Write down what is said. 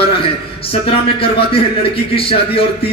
है। 17 में करवाते हैं लड़की की शादी और 30।